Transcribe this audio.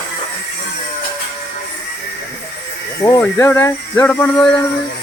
ഓ, ഇതെവിടെ പണിത് പോയതാണിത്?